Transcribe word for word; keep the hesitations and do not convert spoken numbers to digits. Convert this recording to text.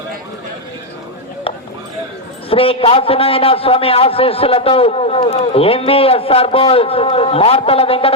శ్రీ కాశీనాయన స్వామి ఆశీస్సులతో MVSR bulls మార్తల Venkata.